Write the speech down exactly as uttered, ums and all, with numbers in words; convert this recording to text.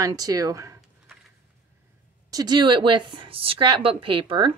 To, to do it with scrapbook paper.